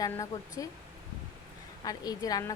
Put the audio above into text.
রান্না করছি। আর এই যে রান্না।